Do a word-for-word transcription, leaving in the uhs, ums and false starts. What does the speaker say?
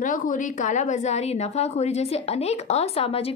संग्रहखोरी, कालाबाजारी, नफाखोरी जैसे अनेक असामाजिक।